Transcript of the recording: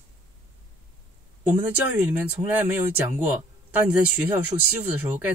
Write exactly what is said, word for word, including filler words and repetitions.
我们的教育里面从来没有讲过，当你在学校受欺负的时候该。